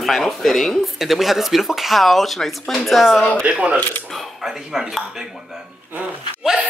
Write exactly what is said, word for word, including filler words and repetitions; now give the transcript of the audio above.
Final fittings, and then we have this beautiful couch, nice window. Big one or this one? I think he might be doing the big one then. Mm. What's